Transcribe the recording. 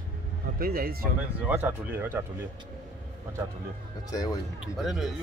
Mapenzi haizi choma. Mapenzi, wacha atulie, wacha atulie. Wacha atulie. Acha hewa impige. Maneno.